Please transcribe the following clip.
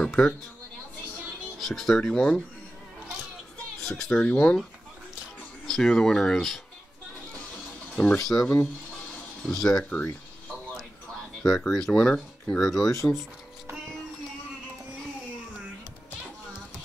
Picked. 631. 631. See who the winner is. Number 7, Zachary. Zachary is the winner. Congratulations.